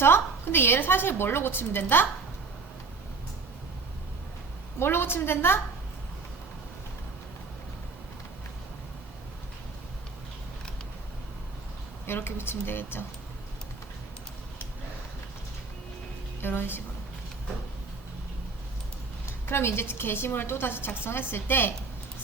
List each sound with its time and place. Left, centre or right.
0.0 s a woman's voice: left
4.8 s a woman's voice: left
12.0 s a woman's voice: left
16.4 s a woman's voice: left
19.2 s a woman's voice: left